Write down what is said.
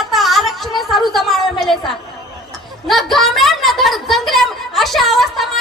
आता आरक्षणे सारू जमाड मेले छा। न गामेम न धड जंगलेम अशा अवस्था।